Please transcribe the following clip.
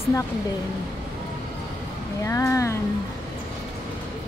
Snack din. Ayan.